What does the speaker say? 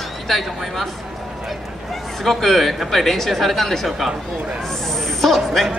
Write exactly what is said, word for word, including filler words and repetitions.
聞きたいと思います。すごくやっぱり練習されたんでしょうか。そうですね。